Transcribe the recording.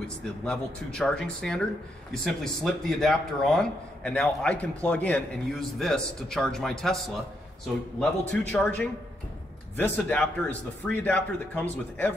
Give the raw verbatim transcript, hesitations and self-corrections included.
It's the level two charging standard. You simply slip the adapter on, and now I can plug in and use this to charge my Tesla. So level two charging, this adapter is the free adapter that comes with every